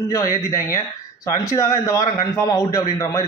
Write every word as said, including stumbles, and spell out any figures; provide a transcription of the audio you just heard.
கொஞ்சம் ஏற்றிட்டாங்க. ஸோ அன்ஷிதா தான் இந்த வாரம் கன்ஃபார்மாக அவுட் அப்படின்ற மாதிரி.